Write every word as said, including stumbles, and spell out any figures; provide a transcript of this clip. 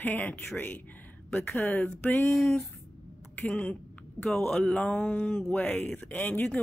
Pantry, because beans can go a long ways, and you can.